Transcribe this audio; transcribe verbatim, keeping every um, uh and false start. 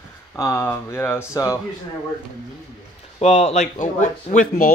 Um, you know, so. You keep using that word remediate. Well, like, w- I feel like with mold.